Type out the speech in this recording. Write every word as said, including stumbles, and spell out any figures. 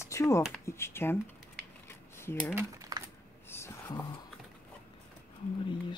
Two of each gem here. So I'm going to use.